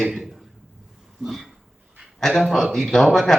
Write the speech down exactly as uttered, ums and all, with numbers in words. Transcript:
ဖြစ်တာ။အဲကြောင့်မို့ဒီလောဘက